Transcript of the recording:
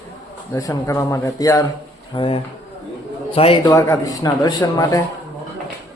દર્શન કરવા માટે તૈયાર. હવે જય દ્વારકાધીશના દર્શન માટે.